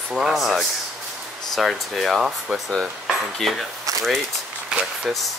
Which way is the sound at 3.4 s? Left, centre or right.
Centre.